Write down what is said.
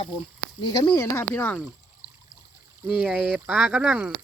ผม นี่ก็มีนะครับพี่น้อง นี่ไอ้ปลากำลัง